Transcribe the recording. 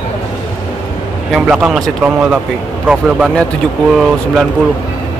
Yang belakang masih tromol tapi profil bannya 70-90.